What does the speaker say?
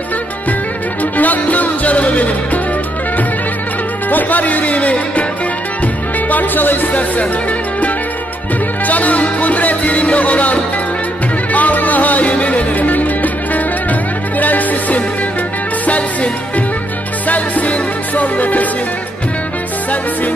Yaktım canımı benim. Kopar yüreğimi, parçala istersen. Canım kudret elinde olan Allah'a yemin ederim. Prensesim sensin, sensin son nefesim, sensin.